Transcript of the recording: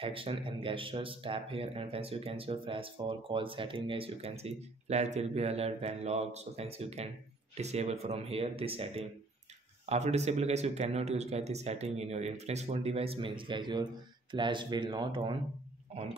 Action and gestures, tap here, and friends, you can see your flash for call setting guys. You can see flash will be alert when locked. So friends, you can disable from here this setting. After disable guys, you cannot use guys this setting in your Infinix phone device, means guys your flash will not on.